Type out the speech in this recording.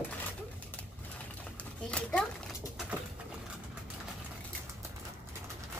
Here you go.